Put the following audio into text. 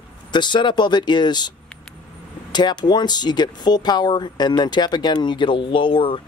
The setup of it is tap once, you get full power, and then tap again and you get a lower